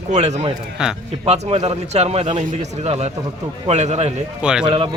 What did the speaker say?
कोळ्याचं मैदान. हे पाच मैदानातले चार मैदान हिंदकेसरी झाला, तर फक्त कोळ्याचं राहिले. कोळ्याचं. कोळ्याला.